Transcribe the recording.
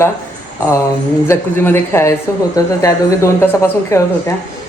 जकुझीमध्ये खेळायचं होतं, तर त्या दोघी 2 तासापासून खेळत होत्या.